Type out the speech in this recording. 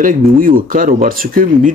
لك ب oui و car و parce que.